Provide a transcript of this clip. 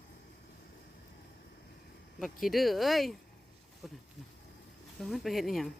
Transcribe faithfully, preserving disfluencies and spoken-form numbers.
บักขี้ดื้อเอ้ยพุ่นน่ะเบิ่งมันไปเฮ็ดอีหยัง